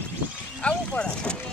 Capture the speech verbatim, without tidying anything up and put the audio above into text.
આવવું પડે.